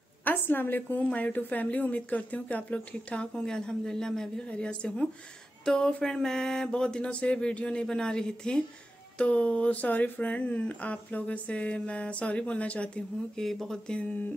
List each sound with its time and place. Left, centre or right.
0.2 s a woman's voice: left
13.4 s speech: centre